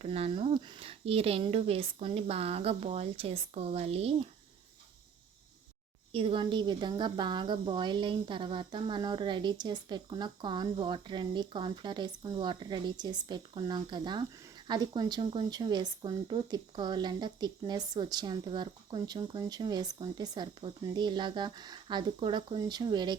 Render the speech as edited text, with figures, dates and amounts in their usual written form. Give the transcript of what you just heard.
ఈ రెండు వేసుకొని బాగా బాయిల్ చేసుకోవాలి. ఇదిగోండి, ఈ విధంగా బాగా బాయిల్ అయిన తర్వాత మనం రెడీ చేసి పెట్టుకున్న కార్న్ వాటర్ అండి, కార్న్ఫ్లవర్ వేసుకుని వాటర్ రెడీ చేసి పెట్టుకున్నాం కదా, అది కొంచెం కొంచెం వేసుకుంటూ తిప్పుకోవాలంటే థిక్నెస్ వచ్చేంత వరకు కొంచెం కొంచెం వేసుకుంటే సరిపోతుంది. ఇలాగా అది కూడా కొంచెం.